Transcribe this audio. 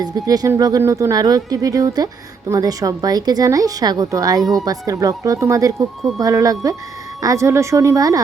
SB creation ব্লগের নতুন আরও একটি ভিডিওতে তোমাদের সবাইকে জানাই স্বাগত। I hope আজকের ব্লগটাও তোমাদের খুব খুব ভালো লাগবে। আজ হলো শনিবার।